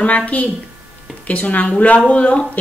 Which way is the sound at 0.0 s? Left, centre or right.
Left.